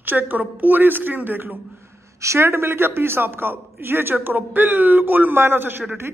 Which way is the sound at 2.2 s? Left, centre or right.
Right.